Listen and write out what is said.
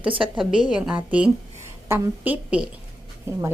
Ito sa tabi yung ating tampipi. Yung